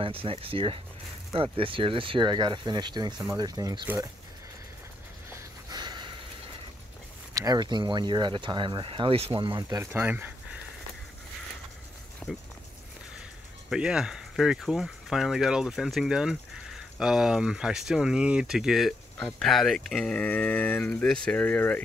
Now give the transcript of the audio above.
Plants next year. Not this year. This year I got to finish doing some other things, but everything 1 year at a time, or at least 1 month at a time. But yeah, very cool. Finally got all the fencing done. I still need to get a paddock in this area right